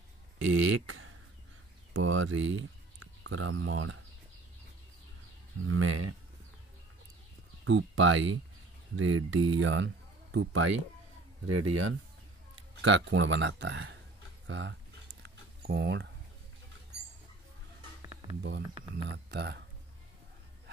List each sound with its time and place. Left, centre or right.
0.5 s speech: right
5.7 s speech: right
7.6 s speech: right
9.6 s speech: right
11.4 s speech: right
12.8 s speech: right
14.5 s a sound: right
18.0 s music: centre
19.0 s speech: right